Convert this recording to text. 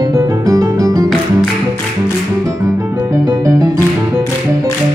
(no speech)